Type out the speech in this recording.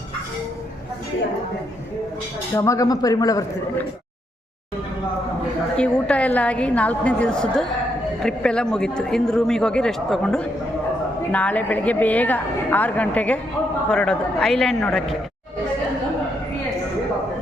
ಘಮ ಘಮ ಪರಿಮಳ ಬರ್ತಿದೆ. ಈ ಊಟ ಎಲ್ಲ ಆಗಿ ನಾಲ್ಕನೇ ದಿವಸದ್ದು ಟ್ರಿಪ್ ಎಲ್ಲ ಮುಗೀತು. ಇಂದು ರೂಮಿಗೆ ಹೋಗಿ ರೆಸ್ಟ್ ತೊಗೊಂಡು ನಾಳೆ ಬೆಳಗ್ಗೆ ಬೇಗ 6 ಗಂಟೆಗೆ ಹೊರಡೋದು ಐಲ್ಯಾಂಡ್ ನೋಡೋಕ್ಕೆ.